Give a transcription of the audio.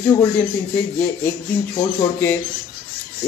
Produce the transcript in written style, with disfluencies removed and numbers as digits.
जो Gouldian Finch है ये एक दिन छोड़ छोड़ के।